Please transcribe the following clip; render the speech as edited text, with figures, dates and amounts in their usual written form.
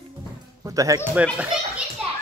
What the heck, Liv?